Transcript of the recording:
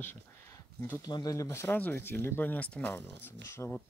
Но тут надо либо сразу идти, либо не останавливаться. Потому что вот.